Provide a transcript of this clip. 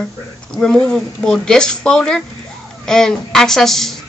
removable disk folder and access.